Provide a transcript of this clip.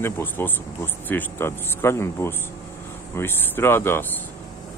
Nebūs klusums, būs cieši tāda skaļuma būs, un viss strādās.